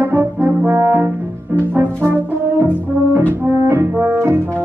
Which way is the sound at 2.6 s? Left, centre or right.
Right.